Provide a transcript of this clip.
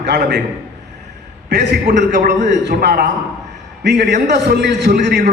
காளமேகம். பேசிக் கொண்டிருக்க பொழுது சொன்னாராம், நீங்கள் எந்த சொல்லில் சொல்கிறீர்களோ.